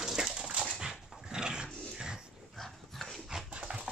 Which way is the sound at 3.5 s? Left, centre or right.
Right.